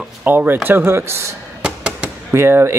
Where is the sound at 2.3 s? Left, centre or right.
Right.